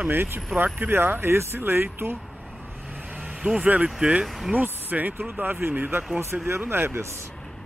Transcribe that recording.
Para criar esse leito do VLT no centro da Avenida Conselheiro Nébias.